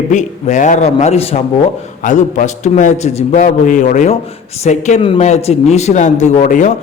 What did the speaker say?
வேறு மாதிரி சம்பவம். அது ஃபஸ்ட்டு மேட்ச் ஜிம்பாப்வேயோடையும் செகண்ட் மேட்ச் நியூசிலாந்துக்கோடையும்.